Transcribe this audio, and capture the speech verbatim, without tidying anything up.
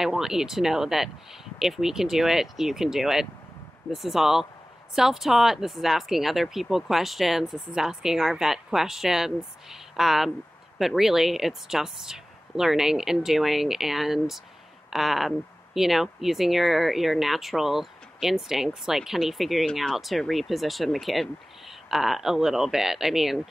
I want you to know that if we can do it, you can do it. This is all self-taught. This is asking other people questions. This is asking our vet questions. Um, but really, it's just learning and doing and, um, you know, using your, your natural instincts, like Kenny figuring out to reposition the kid uh, a little bit. I mean,